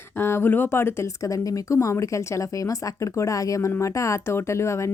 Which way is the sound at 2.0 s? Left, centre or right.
Left.